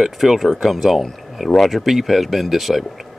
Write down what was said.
Filter comes on. The Roger Beep has been disabled.